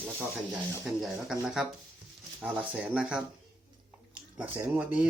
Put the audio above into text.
แล้วก็แผ่นใหญ่เอาแผ่นใหญ่แล้วกันนะครับ เอาหลักแสนนะครับ หลักแสนงวดนี้